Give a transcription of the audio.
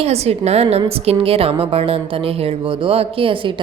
ಹಸಿಟ್ಟನ್ನ ನಮ್ಮ ಸ್ಕಿನ್ಗೆ ರಾಮಬಾಣ ಅಂತಲೇ ಹೇಳ್ಬೋದು. ಅಕ್ಕಿ ಹಸಿಟ್ಟು.